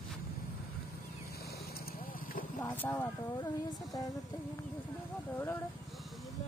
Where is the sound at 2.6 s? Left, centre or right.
Centre.